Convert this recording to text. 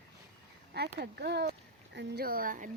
આખા ઘઉં અને જો આ.